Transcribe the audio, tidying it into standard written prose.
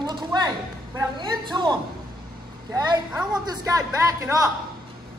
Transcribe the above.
Look away, but I'm into him, okay? I don't want this guy backing up.